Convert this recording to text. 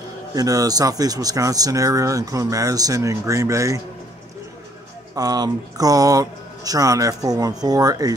In the southeast Wisconsin area, including Madison and Green Bay. Call Sean at 414.